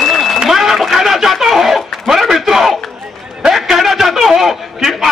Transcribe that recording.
मैं कहना चाहता हूं मेरे मित्रों, एक कहना चाहता हूं कि।